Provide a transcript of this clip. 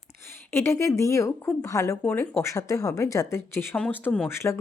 এটাকে দিয়েও খুব ভালো করে কষাতে হবে, যাতে যে সমস্ত মশলাগুলো।